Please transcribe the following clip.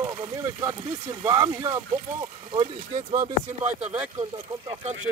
Aber mir wird gerade ein bisschen warm hier am Popo und ich gehe jetzt mal ein bisschen weiter weg und da kommt auch ganz schön.